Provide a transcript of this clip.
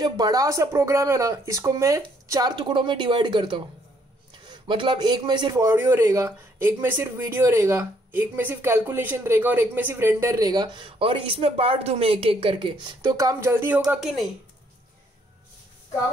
जो बड़ा सा प्रोग्राम है ना, इसको मैं चार टुकड़ों में डिवाइड करता हूँ। मतलब एक में सिर्फ ऑडियो रहेगा, एक में सिर्फ वीडियो रहेगा, एक में सिर्फ कैलकुलेशन रहेगा और एक में सिर्फ रेंडर रहेगा। और इसमें बांट दूँ मैं एक एक करके, तो काम जल्दी होगा कि नहीं? काम।